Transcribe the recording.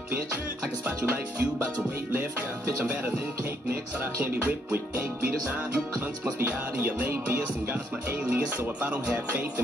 Bitch, I can spot you like you about to weight lift. Bitch, I'm better than cake mix. I can't be whipped with egg beaters. You cunts must be out of your labias, and God's my alias. So if I don't have faith in